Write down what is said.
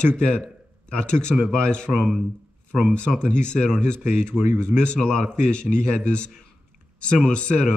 I took some advice from something he said on his page where he was missing a lot of fish and he had this similar setup.